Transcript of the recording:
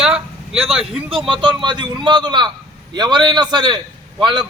లేదా హిందూ మతోన్మాది ఉన్మాదుల ఎవరైనా సరే వాళ్ళ.